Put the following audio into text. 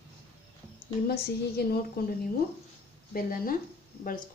ನಿಮ್ಮ ಸಿಹಿಗೆ ನೋಡಿಕೊಂಡು ನೀವು ಬೆಲ್ಲನ ಬಳಸ್ಕೊಳ್ಳಿ.